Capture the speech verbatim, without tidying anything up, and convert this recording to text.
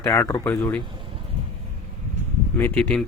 ते आठ रुपये जोडी. मेथी तीन.